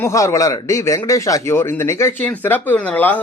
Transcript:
சமூக ஆர்வலர் டி வெங்கடேஷ் ஆகியோர் இந்த நிகழ்ச்சியின் சிறப்பு விருந்தினர்களாக.